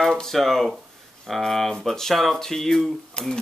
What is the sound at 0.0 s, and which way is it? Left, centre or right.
Speech, centre.